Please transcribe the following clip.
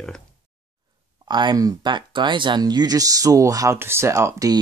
I'm back, guys, and you just saw how to set up the